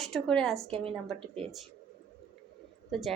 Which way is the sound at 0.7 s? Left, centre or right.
Right.